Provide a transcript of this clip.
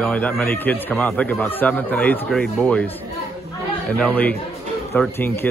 Only that many kids come out. Think about 7th and 8th grade boys, and only 13 kids.